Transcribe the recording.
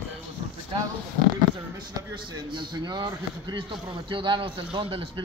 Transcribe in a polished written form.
De vuestros pecados. Forgiveness and remission of your sins. Y el Señor Jesucristo prometió daros el don del Espíritu.